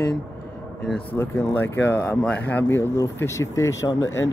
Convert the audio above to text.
And it's looking like I might have me a little fishy fish on the end.